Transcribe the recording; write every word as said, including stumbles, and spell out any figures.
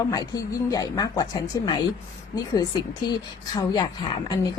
หมายที่ยิ่งใหญ่มากกว่าฉันใช่ไหม นี่คือสิ่งที่เขาอยากถามอันนี้